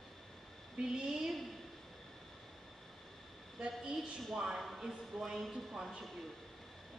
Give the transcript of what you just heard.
Believe that each one is going to contribute.